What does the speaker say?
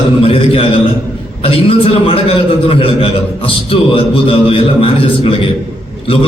ಅದನ್ನು ಮರೆಯೋದಕ್ಕೆ ಆಗಲ್ಲ. ಅದು ಇನ್ನೊಂದ್ಸಲ ಮಾಡೋಕ್ಕಾಗತ್ತಂತಲೂ ಹೇಳೋಕ್ಕಾಗಲ್ಲ. ಅಷ್ಟು ಅದ್ಭುತ ಅದು. ಎಲ್ಲ ಮ್ಯಾನೇಜರ್ಸ್ಗಳಿಗೆ ಲೋಕಲ್.